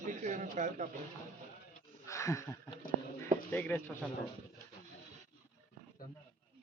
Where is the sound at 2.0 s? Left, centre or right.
Centre.